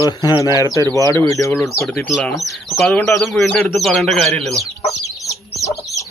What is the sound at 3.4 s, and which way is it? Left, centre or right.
Speech, centre.